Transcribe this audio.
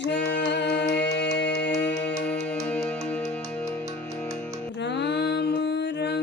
Ram.